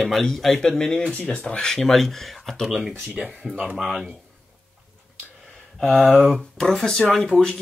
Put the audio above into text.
Malý, iPad mini mi přijde strašně malý a tohle mi přijde normální. Profesionální použití.